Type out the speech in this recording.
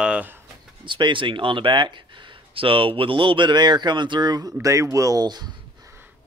spacing on the back. So with a little bit of air coming through, they will